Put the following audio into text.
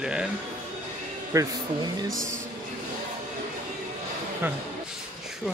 Mulher, perfumes.